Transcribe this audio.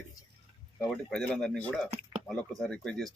కాబట్టి ప్రజలందరినీ కూడా మళ్ళొక్కసారి రిక్వెస్ట్ చేస్తూ.